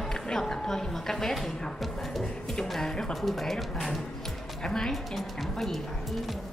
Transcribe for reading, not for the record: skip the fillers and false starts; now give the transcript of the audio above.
Các bé học tập thôi, nhưng mà các bé thì học rất là, nói chung là rất là vui vẻ, rất là thoải mái, cho nên chẳng có gì phải.